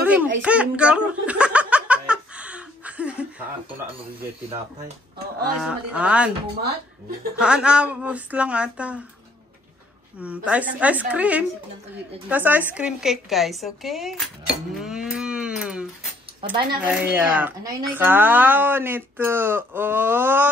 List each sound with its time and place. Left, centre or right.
0.0 s a sound: centre
0.4 s giggle: centre
5.6 s a woman's voice: centre
7.3 s a woman's voice: centre
10.2 s a woman's voice: centre
14.8 s a sound: centre
16.4 s speech: centre